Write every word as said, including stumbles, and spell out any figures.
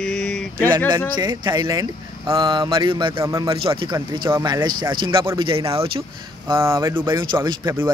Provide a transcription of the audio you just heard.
London છે, Thailand, મારી મારી ચોથી કન્ટ્રી છે. માલેશિયા, સિંગાપોર બી જઈને આવ્યો છું. હવે દુબઈ હું ચોવીસ ફેબ્રુઆરી.